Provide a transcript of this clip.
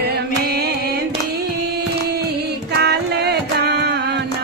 मेहंदी का लगाना।